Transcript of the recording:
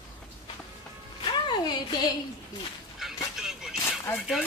Hey, baby.